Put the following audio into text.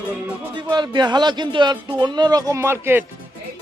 প্রতিবার বেহালা কিন্তু একটু অন্যরকম মার্কেট।